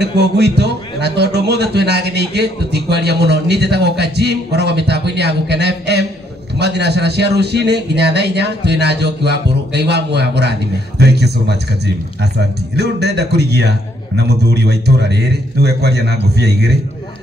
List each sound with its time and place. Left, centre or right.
0.0 s a man's voice: right